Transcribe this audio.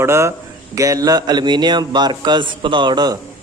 Gill aluminium works Bhadaur.